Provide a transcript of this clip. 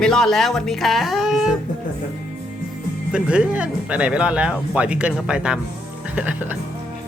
ไม่รอดแล้ววันนี้ครับ เพื่อนๆไปไหนไม่รอดแล้ว ปล่อยพี่เกิ้ลเข้าไปตาม